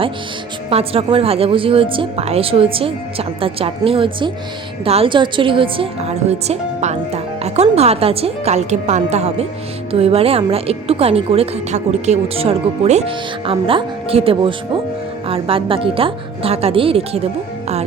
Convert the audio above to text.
5 রকমের ভাজাভুজি হয়েছে, পায়েস হয়েছে, চালতার চাটনি হয়েছে, ডাল চচ্চড়ি হয়েছে, আর হয়েছে পান্তা। এখন ভাত আছে, কালকে পান্তা হবে। তো এবারে আমরা একটুখানি করে ঠাকুরকে উৎসর্গ করে আমরা খেতে বসবো, আর বাদ বাকিটা ঢাকা দিয়ে রেখে দেবো। আর